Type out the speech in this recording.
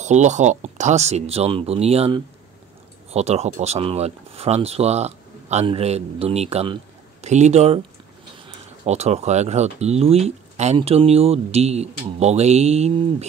1688ত John বুনিয়ান, 1795ত François Andre ডুনিকান ফিলিডৰ, 1811ত Luis Antonio' D বগেইনভিল।